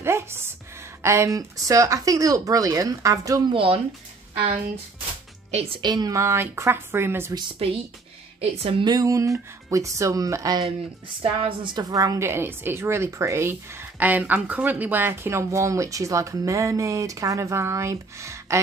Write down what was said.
This. So I think they look brilliant. I've done one and it's in my craft room as we speak. It's a moon with some stars and stuff around it, and it's really pretty. I'm currently working on one which is like a mermaid kind of vibe.